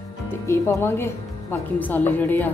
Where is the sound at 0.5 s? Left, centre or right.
Centre.